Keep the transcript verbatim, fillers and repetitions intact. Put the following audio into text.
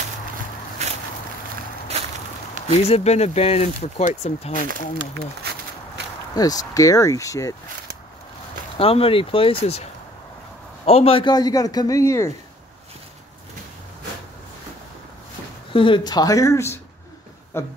These have been abandoned for quite some time. Oh my god. That is scary shit. How many places? Oh my god, you gotta come in here. Tires? A